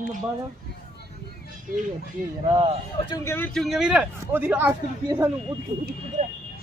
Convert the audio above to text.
लब्भा दा। केह् करचै यरा? ओ चुंगे वीर, चुंगे वीर, ओह् दिक्ख, आशिक दिक्खी सानू, ओह् दिक्ख, ओह् दिक्ख, उद्धर ऐ।